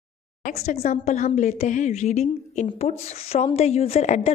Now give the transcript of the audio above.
Next example हम लेते हैं reading inputs from the user at the